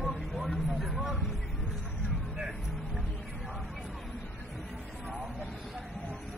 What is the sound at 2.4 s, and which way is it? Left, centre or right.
Music, centre.